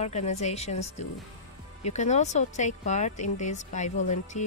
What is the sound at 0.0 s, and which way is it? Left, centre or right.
Speech, centre.